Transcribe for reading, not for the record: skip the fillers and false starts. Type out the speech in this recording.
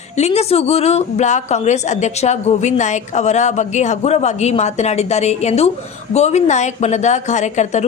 Lingasugur block Congress ಅಧ್ಯಕ್ಷ ಗೋವಿಂದ್ ನಾಯಕ್ ಅವರ ಬಗ್ಗೆ ಹಗುರವಾಗಿ ಮಾತನಾಡಿದ್ದಾರೆ ಎಂದು ಗೋವಿಂದ್ ನಾಯಕ್ ಬಣದ ಕಾರ್ಯಕರ್ತರು.